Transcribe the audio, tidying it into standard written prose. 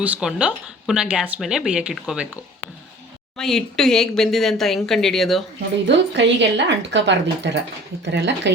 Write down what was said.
ಕೂಸ್ಕೊಂಡು ಪುನಃ ಗ್ಯಾಸ್ ಮೇಲೆ ಬೇಯಕ್ಕೆ ಇಟ್ಕೋಬೇಕು. ಅಮ್ಮ, ಹಿಟ್ಟು ಹೇಗೆ ಬೆಂದಿದೆ ಅಂತ ಹೆಂಗೆ ಕಂಡುಹಿಡಿಯೋದು? ನೋಡಿ, ಇದು ಕೈಗೆಲ್ಲ ಅಂಟ್ಕೋಬಾರ್ದು. ಈ ಥರ ಎಲ್ಲ ಕೈ.